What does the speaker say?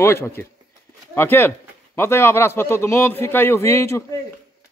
Noite, vaqueiro. Vaqueiro, manda aí um abraço pra todo mundo. Fica aí o vídeo.